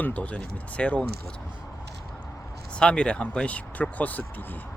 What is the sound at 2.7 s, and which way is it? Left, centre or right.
Speech, centre.